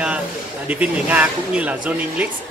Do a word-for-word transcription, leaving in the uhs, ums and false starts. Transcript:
Điệp viên người Nga cũng như là Johnny English.